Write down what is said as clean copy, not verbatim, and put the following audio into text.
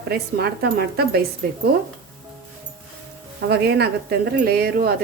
Press ಮಾಡ್ತಾ ಮಾಡ್ತಾ ಬೇಯಿಸಬೇಕು. ಅವಾಗ ಏನಾಗುತ್ತೆ ಅಂದರೆ ಲೇಯರು.